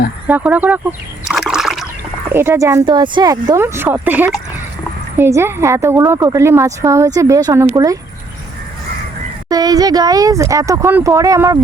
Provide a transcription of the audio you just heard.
রাখো রাখো রাখো। এটা জ্যান্ত আছে, একদম সতেজ। এই যে এতগুলো টোটালি মাছ পাওয়া হয়েছে, বেশ অনেকগুলোই। তো এই যে গাইজ, এতক্ষণ পরে আমার।